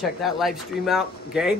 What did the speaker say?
Check that live stream out, okay?